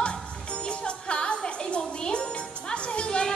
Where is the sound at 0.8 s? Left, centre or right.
Left.